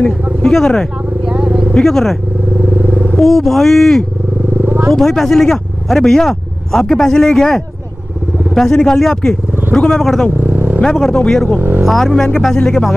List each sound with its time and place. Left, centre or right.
0.4 s speech: centre
1.2 s vehicle: centre
1.7 s speech: centre
2.6 s vehicle: right
3.2 s speech: centre
4.6 s wild animals: right
4.9 s speech: centre
10.5 s vehicle: right
10.8 s speech: centre